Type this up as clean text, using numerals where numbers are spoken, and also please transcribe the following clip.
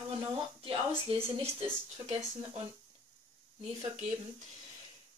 Aber noch die Auslese, nichts ist vergessen und nie vergeben.